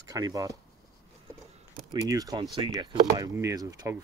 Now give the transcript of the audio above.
Canny bad. I mean, you can't see it yet because of my amazing photography.